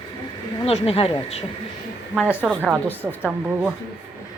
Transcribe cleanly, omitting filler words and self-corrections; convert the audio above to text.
Воно ж не гаряче. У мене 40 градусів там було.